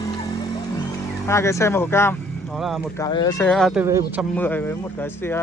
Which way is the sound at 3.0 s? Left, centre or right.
Centre.